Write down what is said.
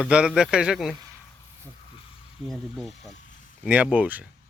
વધારે દેખાય છે કે નહીં? અહીંયાથી બહુ ફાલ. ત્યાં બહુ છે.